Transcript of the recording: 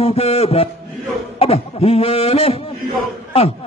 Together. Aba, iyolo. Ah.